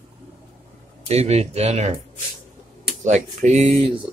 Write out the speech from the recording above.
TV dinner. It's like peas,